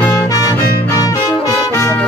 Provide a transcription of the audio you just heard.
(no speech)